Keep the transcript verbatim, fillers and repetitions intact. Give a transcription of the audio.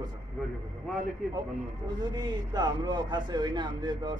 गरिएको छ। उहाँले के भन्नुहुन्छ? उजुरी त हाम्रो खासै होइन, हामीले त।